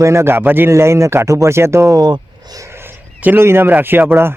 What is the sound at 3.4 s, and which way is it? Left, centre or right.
Speech, right.